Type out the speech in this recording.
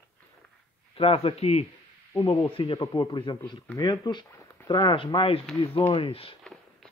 Traz aqui uma bolsinha para pôr, por exemplo, os documentos. Traz mais divisões.